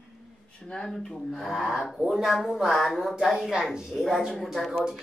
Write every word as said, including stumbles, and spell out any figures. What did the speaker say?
Zvino anotomhanya. Hakuna munhu anotaika njere achingotanga kuti.